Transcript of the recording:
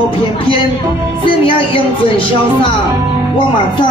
翩翩，这尔英俊潇洒，我嘛。